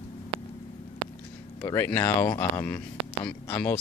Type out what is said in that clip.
But right now, I'm